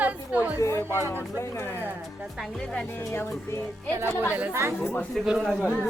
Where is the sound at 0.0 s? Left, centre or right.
Right.